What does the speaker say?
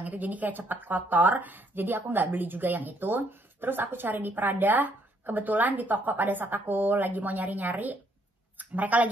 Itu jadi kayak cepat kotor. Jadi aku nggak beli juga yang itu. Terus aku cari di Prada, kebetulan di toko pada saat aku lagi mau nyari-nyari, mereka lagi